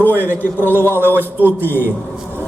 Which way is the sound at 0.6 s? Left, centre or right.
Left.